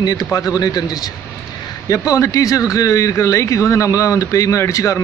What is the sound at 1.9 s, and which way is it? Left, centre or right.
Speech, left.